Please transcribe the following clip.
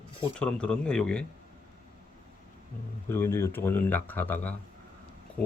호처럼 들었네, 여기. 그리고 이제 이쪽은 좀 약하다가.